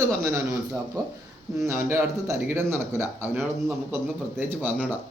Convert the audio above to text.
പറഞ്ഞാൽ അവന് മനസ്സിലാവും. അപ്പോൾ അവന്റെ അടുത്ത് തരികിടൊന്നും നടക്കില്ല. അവനോടൊന്നും നമുക്കൊന്നും പ്രത്യേകിച്ച് പറഞ്ഞുകൂടാ.